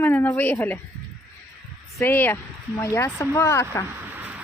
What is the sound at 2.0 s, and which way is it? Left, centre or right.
Speech, left.